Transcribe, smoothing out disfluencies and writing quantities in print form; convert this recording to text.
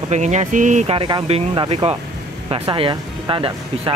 Kepengennya sih kari kambing, tapi kok basah ya, kita tidak bisa.